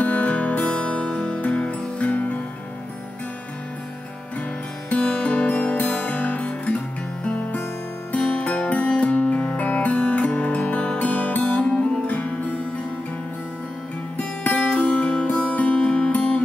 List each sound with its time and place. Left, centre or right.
0.0 s music: left
5.0 s music: centre
5.3 s music: left
11.1 s music: left
14.1 s music: left